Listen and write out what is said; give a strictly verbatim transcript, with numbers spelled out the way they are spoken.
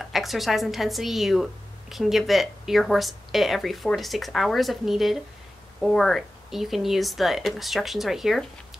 Exercise intensity, you can give it your horse it every four to six hours if needed, or you can use the instructions right here.